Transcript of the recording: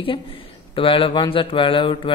ٹھیک ہے۔ 12 1 12۔